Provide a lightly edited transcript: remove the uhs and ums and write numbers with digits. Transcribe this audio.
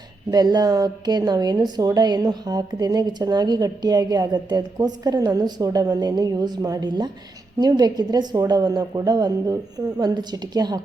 ಬೆಲ್ಲಕ್ಕೆ ನಾವೇನು ಸೋಡಾ ಏನು ಹಾಕದೇನೆ ಚೆನ್ನಾಗಿ ಗಟ್ಟಿಯಾಗಿ ಆಗುತ್ತೆ. ಅದಕ್ಕೋಸ್ಕರ ನಾನು ಸೋಡಾವನ್ನೇನು ಯೂಸ್ ಮಾಡಿಲ್ಲ. ನೀವು ಬೇಕಿದ್ದರೆ ಸೋಡಾವನ್ನು ಕೂಡ ಒಂದು ಒಂದು ಚಿಟಿಕೆ.